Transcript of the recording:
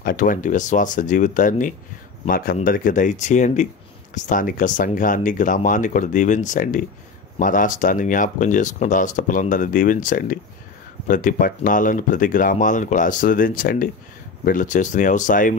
అటువంటి విశ్వాస జీవితాన్ని మాకందరికీ దయచేయండి. స్థానిక సంఘాన్ని, గ్రామాన్ని కూడా దీవించండి. మా రాష్ట్రాన్ని జ్ఞాపకం చేసుకుని రాష్ట్ర ప్రజలందరినీ దీవించండి. ప్రతి పట్టణాలను, ప్రతి గ్రామాలను కూడా ఆశీర్వదించండి. బిడ్డలు చేస్తున్న వ్యవసాయం.